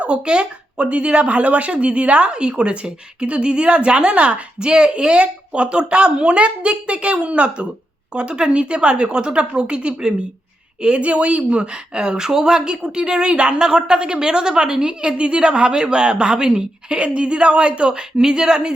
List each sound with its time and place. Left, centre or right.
0.0 s a woman's voice: right